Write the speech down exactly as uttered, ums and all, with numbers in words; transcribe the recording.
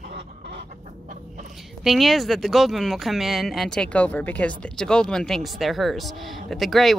Thing is that the gold one will come in and take over because the gold one thinks they're hers. But the gray